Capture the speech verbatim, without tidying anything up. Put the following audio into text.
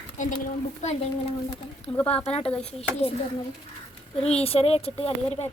എന്തെങ്കിലും ബുക്കോ എന്തെങ്കിലും കൊണ്ടൊക്കെ. നമുക്ക് പാപ്പനാട്ടോ ഗൈസ് വീശി തരുന്നത്. ഒരു വീശറി വെച്ചിട്ട് അല്ലെങ്കിൽ ഒരു.